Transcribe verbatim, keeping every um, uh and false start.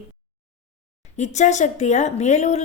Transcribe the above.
இச்சா சக்தியா மேலூர்ல.